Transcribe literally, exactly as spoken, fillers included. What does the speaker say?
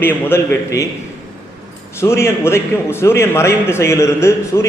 முதல் வெற்றி சூரியன் உதைக்கும், சூரியன் மறையும் திசையிலிருந்து சூரியன்.